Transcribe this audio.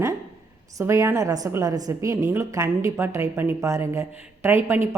சுவையான ரசகுல்லா ரெசிபி நீங்களும் கண்டிப்பாக ட்ரை பண்ணி பாருங்கள். ட்ரை பண்ணி.